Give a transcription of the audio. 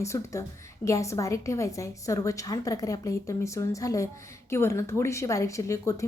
सुटतं. गॅस बारीक ठेवायचा आहे. सर्व छान प्रकारे आपल्या इथं मिसळून झालं की वरनं थोडीशी बारीक चिरली कोथिंबीर.